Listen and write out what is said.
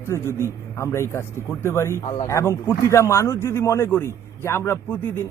যদি আমরা এই কাজটি করতে পারি এবং প্রতিটা মানুষ যদি মনে করি যে আমরা প্রতিদিন।